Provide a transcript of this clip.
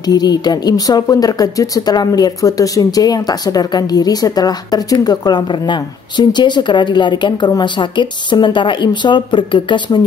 Diri dan Imsol pun terkejut setelah melihat foto Sunjae yang tak sadarkan diri setelah terjun ke kolam renang. Sunjae segera dilarikan ke rumah sakit, sementara Imsol bergegas.